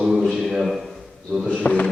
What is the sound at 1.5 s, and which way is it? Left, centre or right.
Speech, left.